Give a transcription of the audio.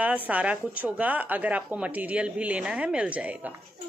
सारा कुछ होगा। अगर आपको मटेरियल भी लेना है मिल जाएगा।